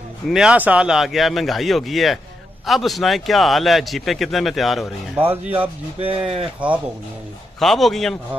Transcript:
नया साल आ गया, महंगाई हो गई है, अब सुनाएं क्या हाल है, जीपें कितने में तैयार हो रही हैं? बस जी, अब जीपें ख्वाब हो गई हैं। ख्वाब हो गई हैं? हाँ।